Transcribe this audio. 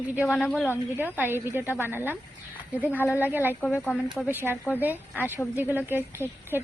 Video বানাবো, long video, তাই এই ভিডিওটা বানালাম। যদি ভালো লাগে লাইক করবে, কমেন্ট করবে, শেয়ার করবে। আর সবজিগুলো খেতে।